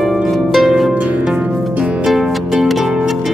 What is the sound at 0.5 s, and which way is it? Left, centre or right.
Harp, centre.